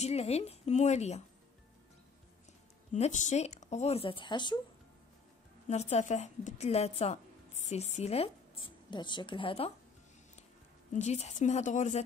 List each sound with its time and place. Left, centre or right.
0.0 s speech: left
2.9 s speech: left
5.7 s a woman's voice: left
10.9 s speech: left